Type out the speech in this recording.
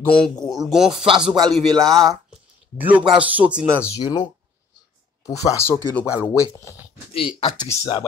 Gon faz nou pral rive la a, dlo pral soti nan zye nou pou fason ke nou pral wè e aktris la.